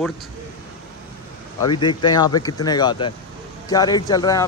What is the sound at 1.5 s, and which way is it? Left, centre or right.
Speech, centre.